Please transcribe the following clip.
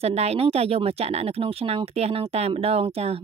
សណ្ដែកហ្នឹងចាយកមកចាក់ដាក់នៅក្នុងឆ្នាំងខ្ទះហ្នឹងតែម្ដងចា។